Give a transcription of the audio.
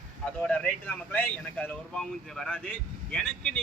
அதோட ரேட்டு தான் மக்களே. எனக்கு அதில் ஒரு ரூபாவும் வராது. எனக்கு.